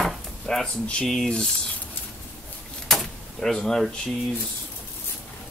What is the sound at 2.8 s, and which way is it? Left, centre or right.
Power windows, centre.